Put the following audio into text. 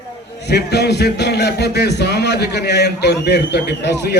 సిద్ధం సిద్ధం లేకపోతే సామాజిక న్యాయంతో పేరుతోటి బస్సు.